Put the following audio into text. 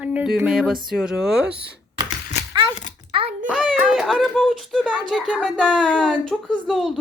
Düğmeye basıyoruz. Ay, araba uçtu ben çekemeden. Çok hızlı oldu.